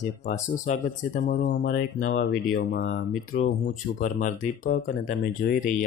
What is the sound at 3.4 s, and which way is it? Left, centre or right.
Speech, left.